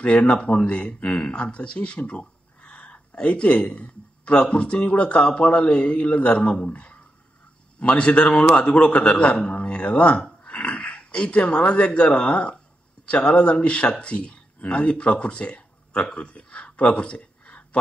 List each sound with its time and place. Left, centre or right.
0.0 s speech: left